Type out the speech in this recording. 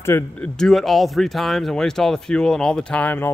To do it all 3 times and waste all the fuel and all the time and all.